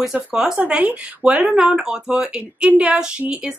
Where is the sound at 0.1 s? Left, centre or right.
Centre.